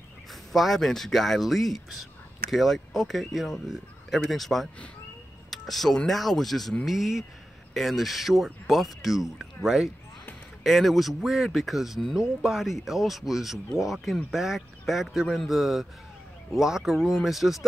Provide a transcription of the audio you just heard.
5-inch guy leaves. Okay, like, okay, you know, everything's fine. So now it's just me and the short buff dude, right? And it was weird because nobody else was walking back there in the locker room. It's just